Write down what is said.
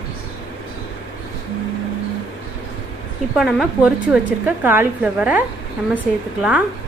இப்போ நம்ம பொரித்து வச்சுருக்க காலிஃப்ளவரை நம்ம சேர்த்துக்கலாம்.